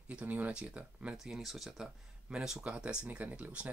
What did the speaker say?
ये तो नहीं होना चाहिए था, मैंने तो ये नहीं सोचा था, मैंने उसको कहा था ऐसे नहीं करने के लिए, उसने।